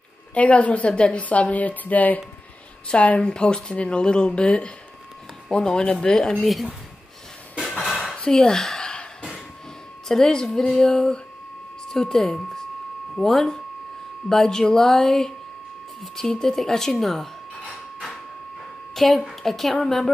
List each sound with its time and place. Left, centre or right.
0.3 s a woman's voice: left
6.4 s a woman's voice: centre
7.5 s a sound: centre
7.9 s a sound: centre
10.0 s speech: centre
18.9 s a woman's voice: centre